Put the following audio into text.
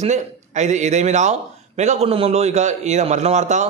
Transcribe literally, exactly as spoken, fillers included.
అయితే ఏదేమైనా మెగా కుటుంబంలో ఇక ఈయన మరణ వార్త.